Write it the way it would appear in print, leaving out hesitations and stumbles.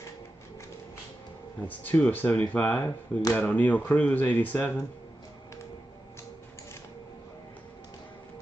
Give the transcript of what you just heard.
That's 2 of 75. We've got Oneil Cruz, 87.